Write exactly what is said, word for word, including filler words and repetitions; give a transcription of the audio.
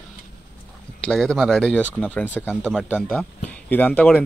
ఇట్లాగైతే మనం రెడీ చేసుకున్నాం ఫ్రెండ్స్ అంత మట్టి అంతా ఇదంతా కూడా.